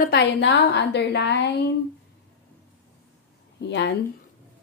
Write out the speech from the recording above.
Tayo ng underline. Yan.